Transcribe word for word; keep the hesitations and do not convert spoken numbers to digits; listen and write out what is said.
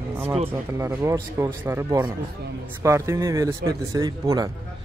Amortizatorlari bor, скорость lari bor mana. Спортивный velosiped desak bo'ladi.